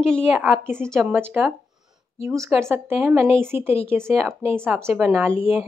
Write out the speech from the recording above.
के लिए आप किसी चम्मच का यूज़ कर सकते हैं। मैंने इसी तरीके से अपने हिसाब से बना लिए हैं।